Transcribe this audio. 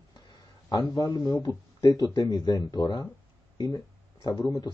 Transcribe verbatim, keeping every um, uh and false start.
Αν βάλουμε όπου t το τ μηδέν τώρα, είναι, θα βρούμε το.